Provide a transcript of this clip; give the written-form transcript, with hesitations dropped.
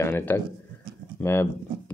आने तक मैं।